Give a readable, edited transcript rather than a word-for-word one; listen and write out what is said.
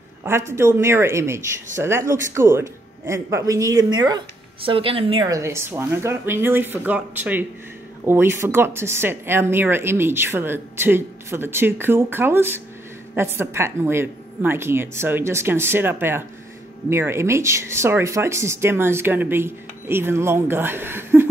I have to do a mirror image. So that looks good, but we need a mirror. So we're going to mirror this one. We nearly forgot to, or we forgot to set our mirror image for the two cool colours. That's the pattern we're making it. So we're just going to set up our mirror image. Sorry folks, this demo is going to be even longer.